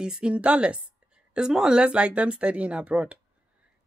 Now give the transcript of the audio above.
In dollars. It's more or less like them studying abroad.